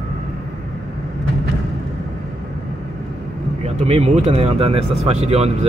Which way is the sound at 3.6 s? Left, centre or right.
Right.